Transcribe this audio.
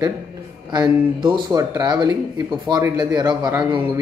And those who are travelling, இப்போ ஃபாரின்லேருந்து யாராவது வராங்க உங்கள்.